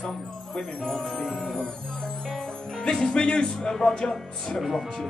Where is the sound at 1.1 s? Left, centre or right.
Left.